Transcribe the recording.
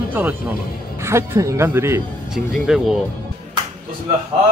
줄 알았지 나는. 하여튼 인간들이 징징대고. 좋습니다.